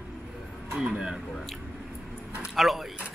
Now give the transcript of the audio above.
いいね、これ。อร่อย。